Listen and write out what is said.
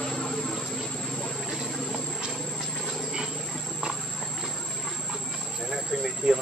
ណាឃើញមេធា។